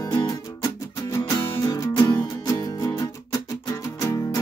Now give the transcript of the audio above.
(no speech)